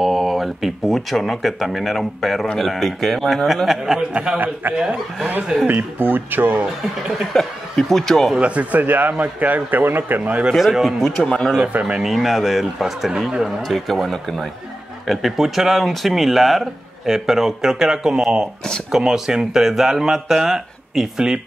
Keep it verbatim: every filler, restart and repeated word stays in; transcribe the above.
El pipucho, ¿no? Que también era un perro en la... ¿El piqué, Manolo? A ver, voltea, voltea. ¿Cómo se dice? Pipucho. Pipucho. Pues así se llama, qué, qué bueno que no hay ¿Qué era el versión pipucho, Manolo? eh, femenina del pastelillo, ¿no? Sí, qué bueno que no hay. El pipucho era un similar, eh, pero creo que era como, como si entre dálmata y flip.